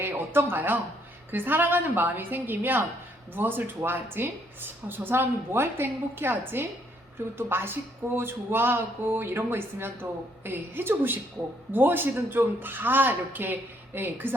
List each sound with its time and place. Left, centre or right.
0.0 s speech: right